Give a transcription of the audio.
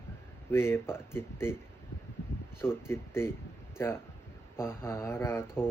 vepacitti sucitti ca pahārādo